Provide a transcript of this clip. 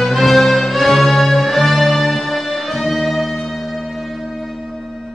(no speech)